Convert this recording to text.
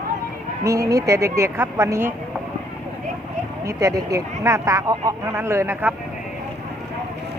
มีแต่เด็กๆครับวันนี้ มีแต่เด็กๆ หน้าตาอ้อๆทั้งนั้นเลยนะครับ